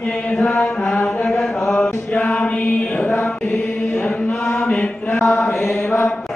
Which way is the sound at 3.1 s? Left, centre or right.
Left.